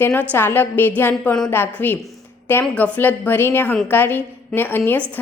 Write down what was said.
તેનો ચાલક બેધ્યાનપણું દાખવી તેમ ગફલતભરીને હંકારીને અન્ય સ્થળે.